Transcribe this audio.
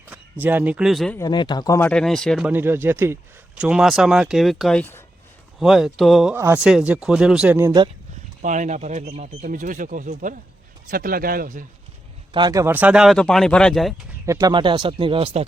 જે આ નીકળ્યું છે એને ઢાંકવા માટે શેડ બની રહ્યો, જેથી ચોમાસામાં કેવી કંઈ હોય તો આ છે જે ખોદેલું છે એની અંદર પાણી ના ભરાય એટલા માટે. તમે જોઈ શકો છો, ઉપર છત લગાવેલો છે, કારણ કે વરસાદ આવે તો પાણી ભરાઈ જાય, એટલા માટે આ છતની વ્યવસ્થા.